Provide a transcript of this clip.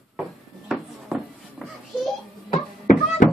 Come on.